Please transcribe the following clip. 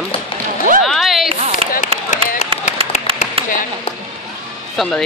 Nice. Jack. Somebody.